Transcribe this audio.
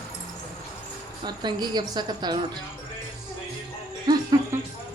ಅವ್ರ ತಂಗಿಗೆ ಎಬ್ಸಕತ್ತಾಳ ನೋಡ್ರಿ.